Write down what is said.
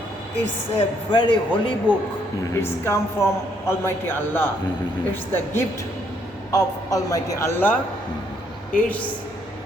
It's a very holy book. It's come from Almighty Allah. It's the gift of Almighty Allah. It's